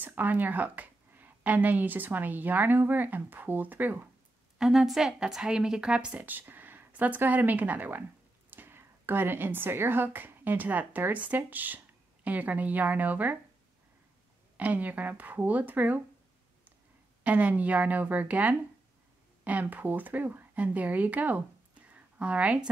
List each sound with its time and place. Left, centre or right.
0.0 s a woman's voice: right
4.6 s a woman's voice: centre
6.2 s speech: right
14.6 s speech: right
17.2 s speech: right
21.9 s a sound: centre